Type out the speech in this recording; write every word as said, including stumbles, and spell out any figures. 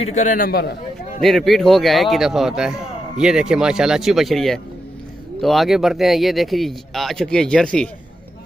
Repeat करें number. नहीं, repeat हो गया है, एक ही दफ़ा होता है। ये देखिए, माशाल्लाह अच्छी बछड़ी है। तो आगे बढ़ते हैं। ये देखिए, आ चुकी है जर्सी।